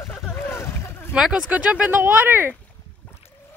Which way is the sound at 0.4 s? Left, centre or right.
Left.